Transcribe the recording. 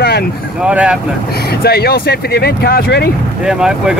Run. Not happening. So you all set for the event? Cars ready? Yeah, mate, we're